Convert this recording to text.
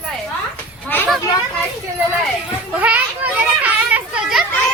Hack वगैरे काय नसतं.